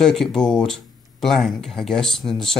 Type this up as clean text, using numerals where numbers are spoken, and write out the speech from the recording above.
Circuit board blank, I guess, in the